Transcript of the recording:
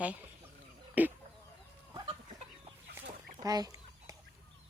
ไป